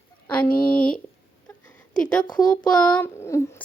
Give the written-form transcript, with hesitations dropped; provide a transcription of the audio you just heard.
आणि तिथं खूप.